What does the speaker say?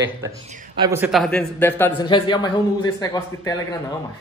Aí você deve estar dizendo, Jesriel, mas eu não uso esse negócio de Telegram não, mano.